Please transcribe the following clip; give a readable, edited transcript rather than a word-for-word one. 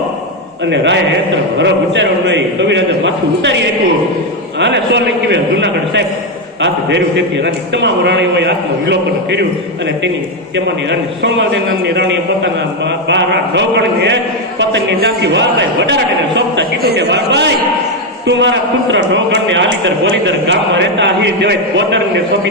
અને રાય હેતર હરફ ઉચ્ચાર્યો નહીં. કવિરાજે માથું ઉતારી આપ્યું અને સોલંકીએ જુનાગઢ સાહેબ હાથ ધર્યું. તેથી રાની તમામ રાણીઓએ હાથમાં વિલોપન કર્યું અને તેમાંની રાણી સોમલદે નામની રાણીએ પોતાના બારા નવઘણને પતંગની ત્યાંથી વાલબાઈ વડારાણીને સોંપતા કીધું કે વાલબાઈ, તું મારા પુત્ર નવગણને આલીદર બોલીદર ગામમાં રહેતા આહિર દેવાય બોદરને સોંપી.